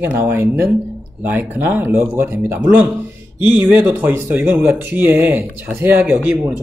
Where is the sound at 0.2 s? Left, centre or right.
Right.